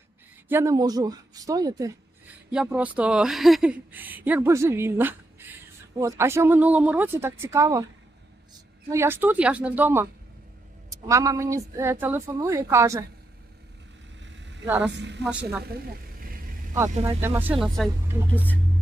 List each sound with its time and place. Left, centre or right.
0.4 s a woman's voice: centre
8.9 s a woman's voice: centre
14.2 s vehicle: right
14.7 s speech: centre
14.9 s speech: right
17.0 s a woman's voice: centre